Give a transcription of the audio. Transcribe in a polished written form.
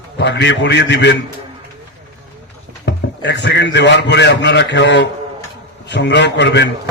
পাগড়ি পরিয়ে দিবেন। 1 সেকেন্ড দেওয়ার পরে আপনারা কেউ সংগ্রহ করবেন।